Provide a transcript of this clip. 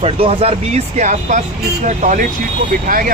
2020 के आसपास इस टॉयलेट शीट को बिठाया गया।